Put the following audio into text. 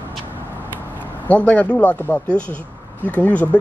One thing I do like about this is you can use a big